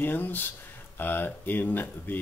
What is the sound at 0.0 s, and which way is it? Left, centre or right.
Speech, left.